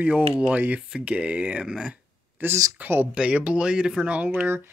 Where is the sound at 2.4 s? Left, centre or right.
Right.